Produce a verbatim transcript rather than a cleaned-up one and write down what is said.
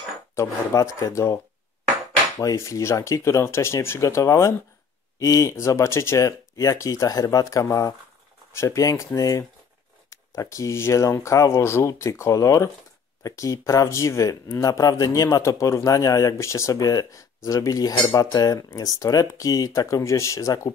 tą herbatkę do mojej filiżanki, którą wcześniej przygotowałem, i zobaczycie, jaki ta herbatka ma przepiękny, taki zielonkawo-żółty kolor, taki prawdziwy. Naprawdę nie ma to porównania, jakbyście sobie zrobili herbatę z torebki, taką gdzieś zakupioną.